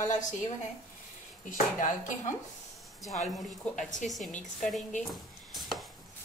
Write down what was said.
वाला सेव है, इसे डाल के हम झालमुड़ी को अच्छे से मिक्स करेंगे।